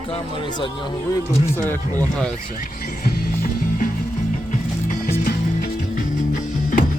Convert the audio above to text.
Камери заднього виду, все як полагається.